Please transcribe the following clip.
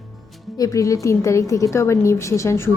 এপ্রিলের 3 তারিখ থেকে তো আবার নিউ সেশন শুরু।